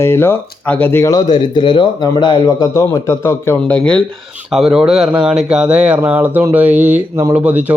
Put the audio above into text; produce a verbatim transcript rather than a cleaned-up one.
യിലോ അഗതികളോ ദരിദ്രരോ നമ്മുടെ അയൽവക്കത്തോ മുറ്റത്തോ ഒക്കെ ഉണ്ടെങ്കിൽ അവരോട് കരുണ കാണിക്കാതെ എറണാകുളത്ത് കൊണ്ടുപോയി നമ്മൾ പൊതിച്ചോറ്.